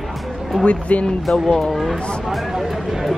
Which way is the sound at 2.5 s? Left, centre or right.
Centre.